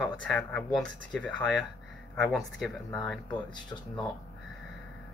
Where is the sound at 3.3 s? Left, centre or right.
Centre.